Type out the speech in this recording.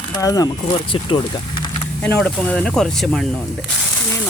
അപ്പോൾ അത് നമുക്ക് കുറച്ചിട്ട് കൊടുക്കാം. അതിനോടൊപ്പം തന്നെ കുറച്ച് മണ്ണുണ്ട്. ഇനി.